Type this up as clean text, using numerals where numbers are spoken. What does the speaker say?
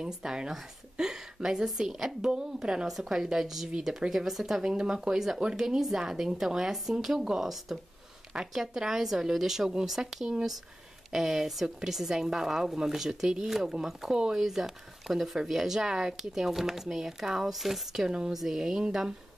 Bem-estar, nossa. Mas assim, é bom pra nossa qualidade de vida, porque você tá vendo uma coisa organizada, então é assim que eu gosto. Aqui atrás, olha, eu deixo alguns saquinhos, se eu precisar embalar alguma bijuteria, alguma coisa, quando eu for viajar. Aqui tem algumas meia calças que eu não usei ainda.